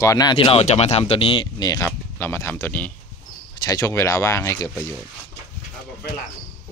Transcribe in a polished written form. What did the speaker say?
ก่อนหน้าที่เราจะมาทำตัวนี้นี่ครับ เรามาทำตัวนี้ ใช้ช่วงเวลาว่างให้เกิดประโยชน์ ครับผมไปหลัง